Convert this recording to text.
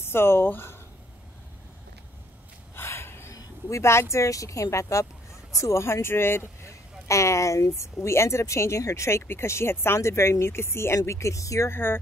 So we bagged her. She came back up to 100, and we ended up changing her trach because she had sounded very mucousy and we could hear her.